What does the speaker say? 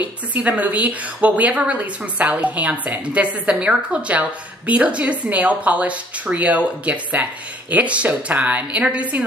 To see the movie? Well, we have a release from Sally Hansen. This is the Miracle Gel Beetlejuice Nail Polish Trio Gift Set. It's showtime. Introducing